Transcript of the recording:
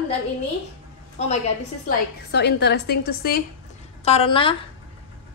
Dan ini, oh my God, this is like so interesting to see karena